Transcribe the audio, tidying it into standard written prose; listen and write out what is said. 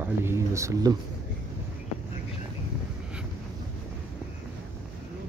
عليه وسلم.